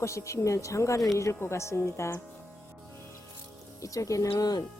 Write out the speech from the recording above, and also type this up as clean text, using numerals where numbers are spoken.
꽃이 피면 장관을 이룰 것 같습니다. 이쪽에는